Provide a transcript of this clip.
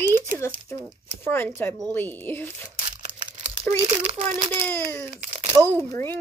Three to the front, I believe. Three to the front it is. Oh, green.